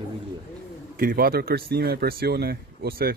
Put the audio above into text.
Keni patur kërcënime, presione ose?